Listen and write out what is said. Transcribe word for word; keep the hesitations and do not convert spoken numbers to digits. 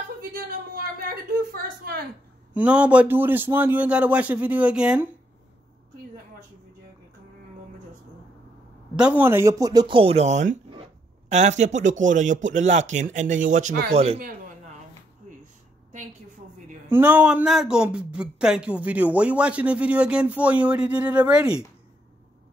Video no more. I already do the first one. No, but do this one. You ain't gotta watch the video again. Please let me watch the video again. Come on, let me just do. That one, you put the code on. After you put the code on, you put the lock in, and then you watch me call it. Leave me alone now, please. Thank you for video. No, I'm not going to thank you video. What are you watching the video again for? You already did it already.